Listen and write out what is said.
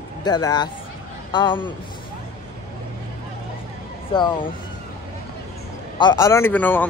Dead ass. So I don't even know what I'm